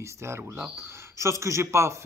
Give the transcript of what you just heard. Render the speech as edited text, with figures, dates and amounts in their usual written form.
Ministère ولا chose que j'ai pas.